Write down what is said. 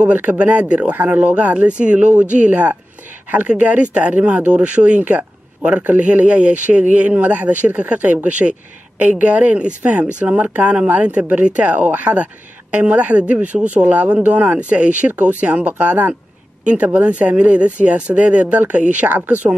Gobolka Banaadir, waxaana looga hadlay sidii loo wajihi lahaa xalka gaarista arrimaha doorashooyinka. Wararka la helaya ayaa sheegaya in madaxda shirka ka qayb gashay ay gaareen isfaham, islamarkaana maalinta berita ah oo Axada ay madaxda dib isugu soo laaban doonaan si ay shirka usii ambaqaadaan. Inta badan saamileyda siyaasadeed ee dalka iyo shacabka.